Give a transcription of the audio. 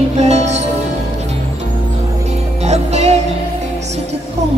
Verso, a ver si te.